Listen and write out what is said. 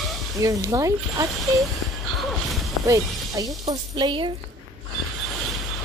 You're live, Ate? Wait, are you cosplayer?